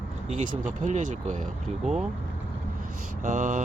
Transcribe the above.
이게 있으면 더 편리해질 거예요. 그리고